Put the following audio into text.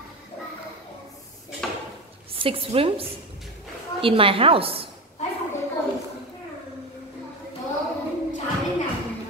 Six rooms in my house.